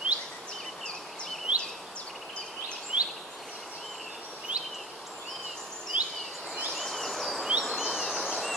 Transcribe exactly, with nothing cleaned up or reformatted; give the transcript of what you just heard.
(no speech)